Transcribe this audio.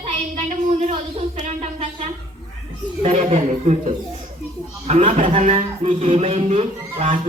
ఎందుకంటే ముందు రోజు చూస్తూనే ఉంటాం కదా సార్. సరే తల్లి, కూర్చో. అమ్మా ప్రసన్న, నీకేమైంది? క్లాస్.